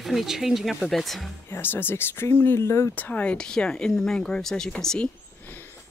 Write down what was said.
Definitely changing up a bit. Yeah, so it's extremely low tide here in the mangroves, as you can see.